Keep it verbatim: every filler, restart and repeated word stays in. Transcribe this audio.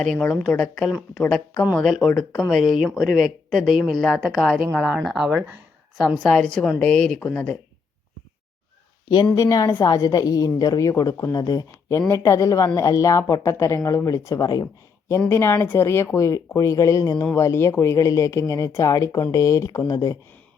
കാര്യങ്ങളും തുടക്കം മുതൽ ഒടുക്കം വരെയും ഒരു വ്യക്തതയും ഇല്ലാത്ത കാര്യങ്ങളാണ് അവൾ സംസാരിച്ചു കൊണ്ടേയിരിക്കുന്നത്. എന്തിനാണ് സാജിദ ഈ ഇന്റർവ്യൂ കൊടുക്കുന്നത്? എന്നിട്ടതിൽ വന്ന് എല്ലാ പൊട്ടത്തരങ്ങളും വിളിച്ചു പറയും. എന്തിനാണ് ചെറിയ കുഴികളിൽ നിന്നും വലിയ കുഴികളിലേക്ക് ഇങ്ങനെ ചാടിക്കൊണ്ടേയിരിക്കുന്നത്?